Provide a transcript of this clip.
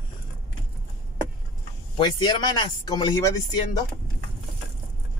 Pues sí, hermanas, como les iba diciendo.